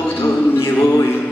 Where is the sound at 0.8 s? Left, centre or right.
Left.